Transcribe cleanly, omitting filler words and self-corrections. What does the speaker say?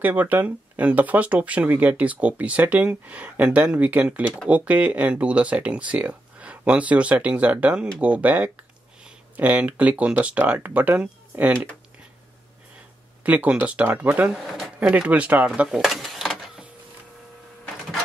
Button, and the first option we get is copy setting, and then we can click OK and do the settings here. Once your settings are done, go back and click on the start button and click on the start button, and it will start the copy.